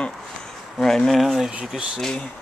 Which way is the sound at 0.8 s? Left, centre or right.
Centre.